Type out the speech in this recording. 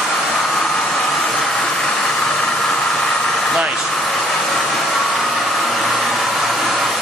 Nice.